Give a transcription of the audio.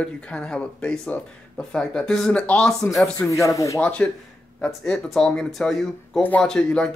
You kind of have a base of the fact that this is an awesome episode and you gotta go watch it. That's it. That's all I'm gonna tell you. Go watch it. You like